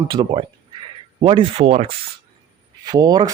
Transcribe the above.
To the point, what is forex? Forex.